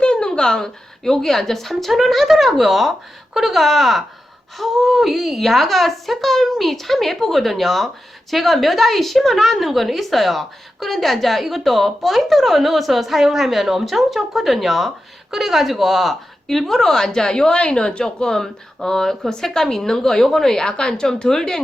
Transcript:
됐는가 여기 앉아 3,000원 하더라고요. 그러니까 아우, 이 야가 색감이 참 예쁘거든요. 제가 몇 아이 심어 놨는 거는 있어요. 그런데 이제 이것도 포인트로 넣어서 사용하면 엄청 좋거든요. 그래가지고 일부러 이제 요 아이는 조금 그 색감이 있는 거, 요거는 약간 좀 덜 된.